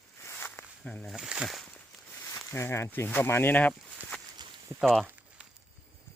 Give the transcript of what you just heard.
นั่นนะครับ งานจริงประมาณนี้นะครับ ติดต่อ